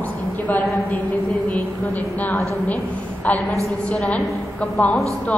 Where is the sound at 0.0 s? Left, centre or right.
Left.